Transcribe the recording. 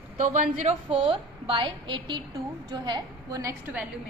तो 104/82 जो है वो नेक्स्ट वैल्यू।